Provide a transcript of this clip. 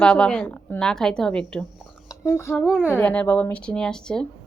বাবা না খাইতে হবে একটু। খাবো না। রিয়ানের বাবা মিষ্টি নিয়ে আসছে।